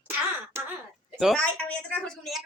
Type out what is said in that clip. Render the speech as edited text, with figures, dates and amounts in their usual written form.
তো? ভাই, আমি এতটা খোঁজ করি।